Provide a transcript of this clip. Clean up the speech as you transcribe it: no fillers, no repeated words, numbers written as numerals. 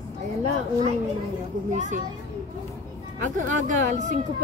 Ayan lang, unang gumising. Agang-aga, alas 5 pa.